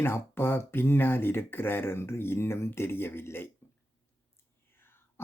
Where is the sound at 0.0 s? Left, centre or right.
Left.